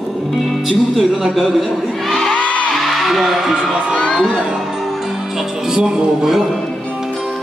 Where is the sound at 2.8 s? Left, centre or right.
Centre.